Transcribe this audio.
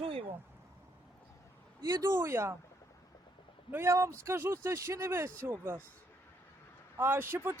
Можливо. Іду я. Ну, я вам скажу, це ще не весь образ. А ще.